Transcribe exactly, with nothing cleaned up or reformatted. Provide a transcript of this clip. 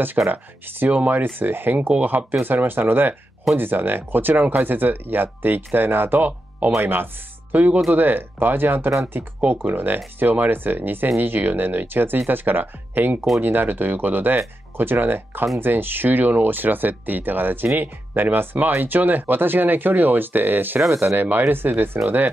ちから必要マイル数変更が発表されましたので、本日はね、こちらの解説やっていきたいなと思います。ということで、バージンアトランティック航空のね、必要マイル数にせんにじゅうよねんのいちがつついたちから変更になるということで、こちらね、完全終了のお知らせっていった形になります。まあ一応ね、私がね、距離を応じて調べたね、マイル数ですので、